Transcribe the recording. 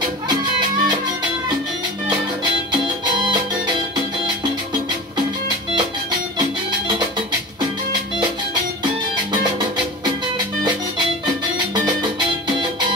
(no speech)